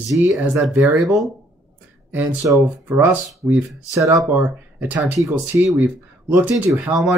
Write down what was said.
Z as that variable. And so for us, we've set up our, at time t equals t, we've looked into how